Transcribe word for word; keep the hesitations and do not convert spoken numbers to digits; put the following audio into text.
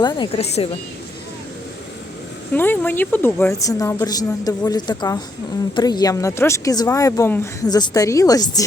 Зелене і красиве. Ну і мені подобається набережна, доволі така м, приємна. Трошки з вайбом застарілості.